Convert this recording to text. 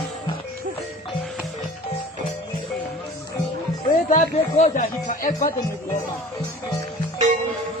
Pe ta pe ko ja hi ka ek ba te ni ko.